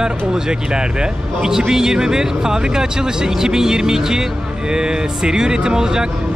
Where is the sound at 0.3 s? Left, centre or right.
Centre.